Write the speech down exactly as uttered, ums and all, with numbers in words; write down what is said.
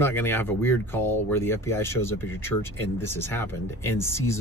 Not gonna have a weird call where the F B I shows up at your church and this has happened and seizes.